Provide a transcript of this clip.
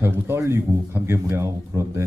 하고 떨리고 감개무량하고 그런데.